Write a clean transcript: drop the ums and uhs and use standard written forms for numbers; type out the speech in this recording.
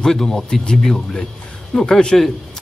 Выдумал ты, дебил, блядь. Ну, короче.